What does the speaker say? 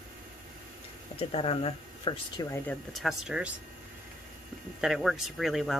I did that on the first two I did, the testers, that it works really well.